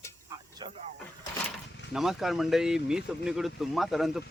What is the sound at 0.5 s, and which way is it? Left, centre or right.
Speech, centre.